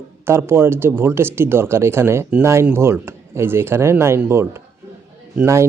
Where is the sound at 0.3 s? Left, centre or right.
Right.